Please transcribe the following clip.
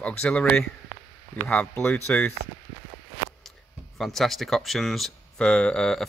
Auxiliary, you have Bluetooth, fantastic options for a